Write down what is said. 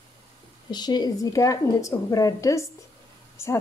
እሺ፣ እዚህ ጋር ንጹህ ብረት ድስት እሳት።